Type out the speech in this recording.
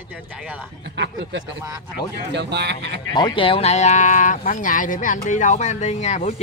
Chạy ra là Buổi chiều này ban ngày thì mấy anh đi đâu mấy anh đi nha, buổi chiều.